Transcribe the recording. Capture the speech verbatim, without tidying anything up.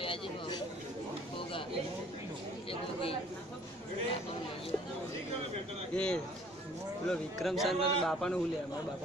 એ પેલો વિક્રમ સર બાપાનું હું લે, મારા બાપા.